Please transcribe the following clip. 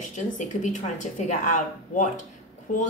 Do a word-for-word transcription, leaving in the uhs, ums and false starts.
They could be trying to figure out what caused.